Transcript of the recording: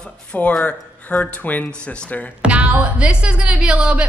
For her twin sister. Now, this is going to be a little bit